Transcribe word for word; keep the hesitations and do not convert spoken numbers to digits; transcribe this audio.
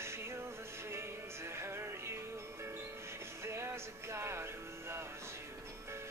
Feel the things that hurt you. If there's a God who loves you.